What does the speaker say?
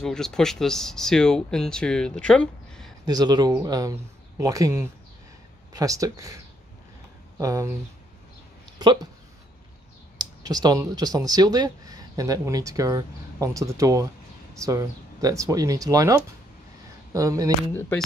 We'll just push this seal into the trim. There's a little locking plastic clip just on the seal there, and that will need to go onto the door. So that's what you need to line up. And then basically